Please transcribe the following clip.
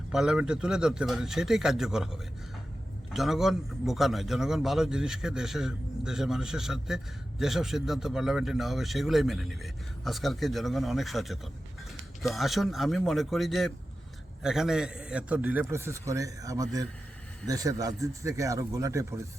পার্লামেন্টে তুলে ধরতে পারেন, সেটাই কার্যকর হবে। জনগণ বোকা নয়, জনগণ ভালো জিনিসকে দেশের মানুষের স্বার্থে যেসব সিদ্ধান্ত পার্লামেন্টে নেওয়া হবে সেগুলোই মেনে নেবে। আজকালকে জনগণ অনেক সচেতন। তো আসুন, আমি মনে করি যে এখানে এত ডিলে প্রসেস করে আমাদের দেশের রাজনীতি থেকে আরও গোলাটে পরিস্থিতি।